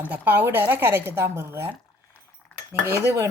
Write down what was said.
அந்த பவுடரை கரைச்சி தான் விடுறேன். நீங்கள் எது.